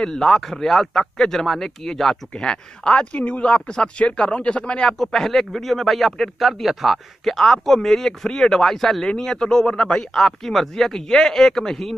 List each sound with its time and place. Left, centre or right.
0.0 s speech: centre
4.9 s speech: centre